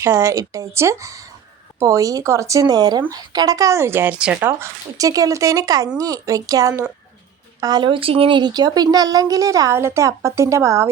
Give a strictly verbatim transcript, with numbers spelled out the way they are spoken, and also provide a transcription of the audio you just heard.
ഇട്ടേച്ച് പോയി കുറച്ച് നേരം കിടക്കാമെന്ന് വിചാരിച്ചു കേട്ടോ. ഉച്ചക്കലത്തേന് കഞ്ഞി വെക്കാമെന്ന് ആലോചിച്ചിങ്ങനെ ഇരിക്കുക. പിന്നെ അല്ലെങ്കിൽ രാവിലത്തെ അപ്പത്തിന്റെ മാവ്.